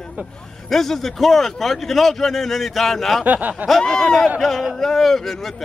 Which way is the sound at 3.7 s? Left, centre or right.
Centre.